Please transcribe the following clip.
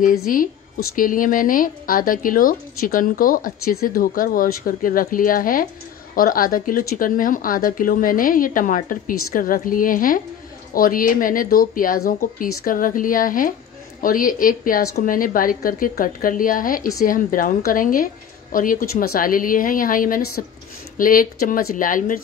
अंग्रेज़ी। उसके लिए मैंने आधा किलो चिकन को अच्छे से धोकर वॉश करके रख लिया है और आधा किलो चिकन में हम आधा किलो मैंने ये टमाटर पीस कर रख लिए हैं और ये मैंने 2 प्याज़ों को पीस कर रख लिया है और ये एक प्याज को मैंने बारीक करके कट कर लिया है। इसे हम ब्राउन करेंगे। और ये कुछ मसाले लिए हैं। यहाँ ये मैंने सब 1 चम्मच लाल मिर्च।